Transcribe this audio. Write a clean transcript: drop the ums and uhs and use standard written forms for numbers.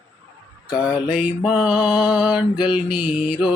கலைமான்கள் நீரோ.